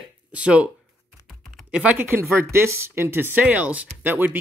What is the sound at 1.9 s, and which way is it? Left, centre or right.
Speech, right.